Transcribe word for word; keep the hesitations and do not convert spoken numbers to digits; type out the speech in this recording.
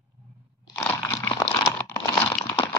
(no speech)